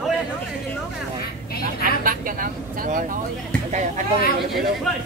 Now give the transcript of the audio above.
Anh bắt cho năm sao thôi. Ok, anh có người luôn.